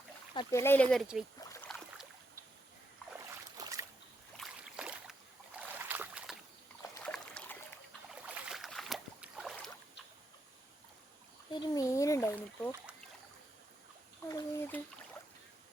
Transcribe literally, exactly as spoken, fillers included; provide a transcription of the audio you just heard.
പത്തില അതിലേക്ക് കറിച്ചു പോയി. ഒരു മീനുണ്ടായിനിപ്പോ. അവിടെ പോയത്.